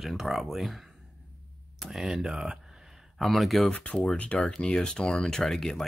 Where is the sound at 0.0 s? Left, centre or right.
Centre.